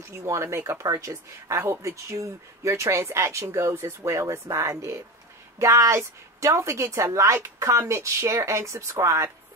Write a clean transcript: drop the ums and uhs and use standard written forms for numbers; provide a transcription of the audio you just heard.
If you want to make a purchase. I hope that your transaction goes as well as mine did. Guys, don't forget to like, comment, share, and subscribe.